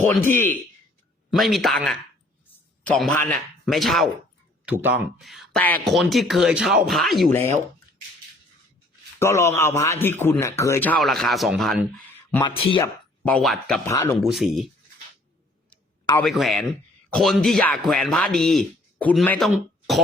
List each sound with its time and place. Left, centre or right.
0.1 s a man's voice: centre
9.1 s a man's voice: centre
12.4 s speech: left
13.2 s speech: centre
13.8 s a man's voice: centre
14.2 s speech: centre
16.2 s speech: centre